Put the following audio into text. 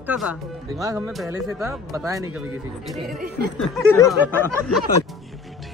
था दिमाग हमें पहले से था, बताया नहीं कभी किसी को, ठीक है।